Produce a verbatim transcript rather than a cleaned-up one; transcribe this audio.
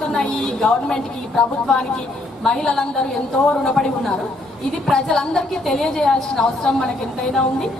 ఈ గవర్నమెంట్కి, ఈ ప్రభుత్వానికి మహిళలందరూ ఎంతో రుణపడి ఉన్నారు. ఇది ప్రజలందరికీ తెలియజేయాల్సిన అవసరం మనకి ఎంతైనా ఉంది.